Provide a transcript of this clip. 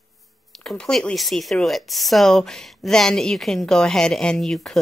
completely see through it. So then you can go ahead and you